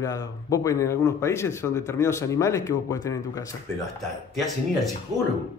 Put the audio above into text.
Vos en algunos países son determinados animales que vos podés tener en tu casa. Pero hasta te hacen ir al psicólogo.